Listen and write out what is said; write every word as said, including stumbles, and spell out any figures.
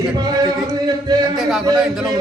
అతిథి. అంతేకాకుండా ఇందులో.